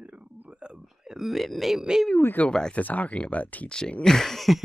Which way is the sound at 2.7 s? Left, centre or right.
Left.